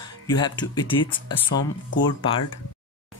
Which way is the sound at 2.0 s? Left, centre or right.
Centre.